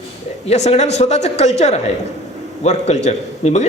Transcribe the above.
या सगळ्यांना स्वतःचं कल्चर आहे, वर्क कल्चर. मी बघितलं.